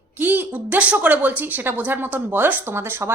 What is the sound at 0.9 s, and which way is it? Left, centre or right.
A woman's voice, right.